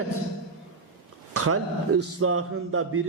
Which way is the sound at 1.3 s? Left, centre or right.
Right.